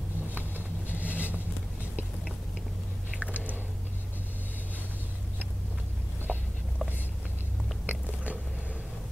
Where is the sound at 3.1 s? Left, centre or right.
Right.